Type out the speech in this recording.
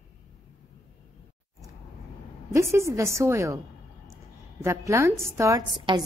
This is the soil. The plant starts as